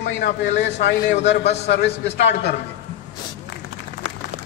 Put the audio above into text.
महीना पहले साईं ने उधर bus service start कर ली।